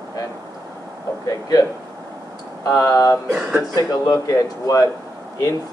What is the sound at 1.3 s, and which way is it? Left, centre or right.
Speech, left.